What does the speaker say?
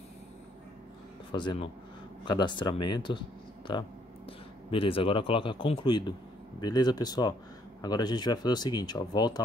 Tô fazendo o cadastramento, tá? Beleza, agora coloca concluído. Beleza, pessoal? Agora a gente vai fazer o seguinte, ó, volta.